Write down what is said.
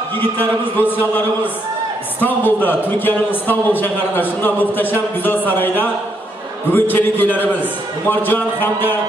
Yigitlerimiz, dostlarımız İstanbul'da, Türkiye'nin İstanbul şehrinde, şunda muhteşem güzel sarayda bugün kelin kuylarimiz Umarcan hamda.